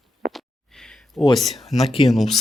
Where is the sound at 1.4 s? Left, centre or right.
Centre.